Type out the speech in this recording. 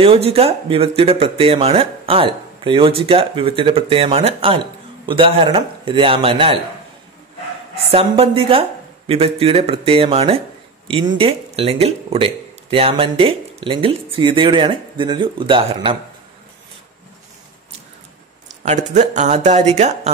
പ്രയോജിക വിഭക്തിയുടെ പ്രത്യയമാണ് all. പ്രയോജിക വിഭക്തിയുടെ പ്രത്യയമാണ് all. ഉദാഹരണം രാമനാൽ. സംബന്ധിക വിഭക്തിയുടെ പ്രത്യയമാണ് ഇന്റെ അല്ലെങ്കിൽ ഉടെ. രാമന്റെ അല്ലെങ്കിൽ സീതയുടെയാണ് ഇതിനൊരു ഉദാഹരണം. അടുത്തത് ആധാരിക.